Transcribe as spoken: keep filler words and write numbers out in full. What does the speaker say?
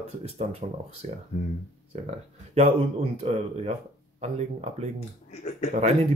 Ist dann schon auch sehr, Hm. sehr geil. Ja, und, und äh, ja, anlegen, ablegen, rein in die